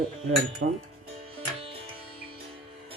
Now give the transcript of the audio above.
ഒരല്പം.